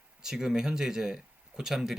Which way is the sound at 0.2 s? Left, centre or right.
Centre.